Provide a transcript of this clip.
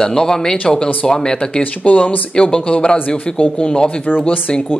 Novamente alcançou a meta que estipulamos e o Banco do Brasil ficou com 9,5